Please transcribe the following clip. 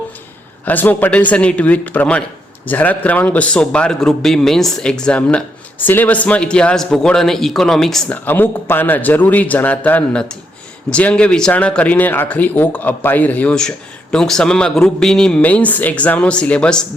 Hasmukh Patel સરની tweet પ્રમાણે જાહેરાત ક્રમાંક 212 group B men's એક્ઝામના સિલેબસમાં ઇતિહાસ, ભૂગોળ અને ઇકોનોમિક્સના અમુક પાના જરૂરી જણાતા નથી, જે અંગે વિચારણા કરીને આખરી ઓપ અપાઈ રહ્યો છે. ટૂંક સમયમાં ગ્રુપ બીની મેન્સ એક્ઝામનો સિલેબસ.